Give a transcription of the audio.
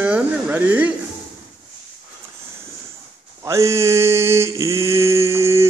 Ready? I, E.